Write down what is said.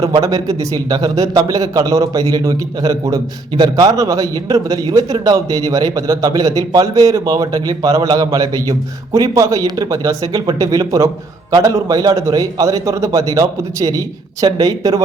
வடமேற்கு திசையில் நகர்ந்து தமிழக கடலோர பகுதிகளை நோக்கி நகரக்கூடும். இதன் காரணமாக இன்று முதல் 22ஆம் தேதி வரை பார்த்தீங்கன்னா தமிழகத்தில் பல்வேறு மாவட்டங்களில் பரவலாக மழை பெய்யும். குறிப்பாக இன்று பார்த்தீங்கன்னா செங்கல்பட்டு, விழுப்புரம், கடலூர், மயிலாடுதுறை, அதனைத் தொடர்ந்து பார்த்தீங்கன்னா புதுச்சேரி, சென்னை,